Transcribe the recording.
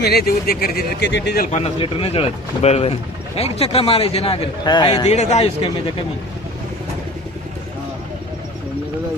नाही ते उद्योग करते, किती डिझेल 50 लिटर नाही जळत. बरोबर. काही चक्र मारायचे ना. हा. दीडच आयुष कमी तर कमी.